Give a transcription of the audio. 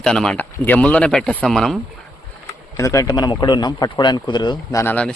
అనమాట. గెమ్ముల్లోనే పెట్టేస్తాం మనం, ఎందుకంటే మనం ఒక్కడు ఉన్నాం, పట్టుకోవడానికి కుదరదు. దాని అలానే.